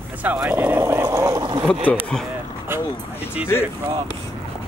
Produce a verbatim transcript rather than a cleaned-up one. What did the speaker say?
That's how I did it. But it What the fuck? Yeah. Oh, It's easier to crawl.